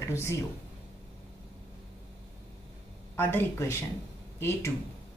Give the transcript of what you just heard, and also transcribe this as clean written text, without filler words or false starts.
To 0. Other equation A2.